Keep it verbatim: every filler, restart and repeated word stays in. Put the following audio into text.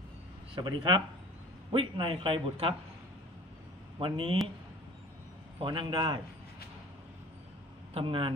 สวัสดีครับ วินัยไกรบุตรครับ วันนี้ พอนั่งได้ ทำงาน